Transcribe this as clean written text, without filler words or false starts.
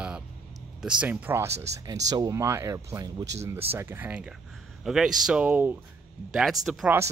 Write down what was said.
the same process, and so will my airplane, which is in the second hangar. Okay, so that's the process.